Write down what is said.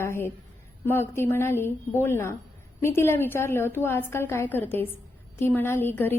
आहेत. मग ती म्हणाली, बोल ना. मी तिला विचारलं, तू आजकाल काय करतेस? ती म्हणाली, घरी.